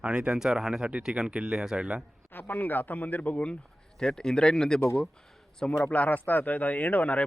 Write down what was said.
आणि त्यांचं राहण्यासाठी ठिकाण केलेलं आहे ह्या साईडला. आपण गाथा मंदिर बघून थेट इंद्रायणी नदी बघू. समोर आपला रस्ता होतोय, एंड होणार आहे.